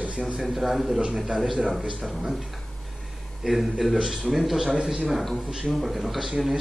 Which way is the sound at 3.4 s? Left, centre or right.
Centre.